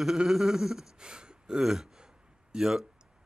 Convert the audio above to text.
Ya.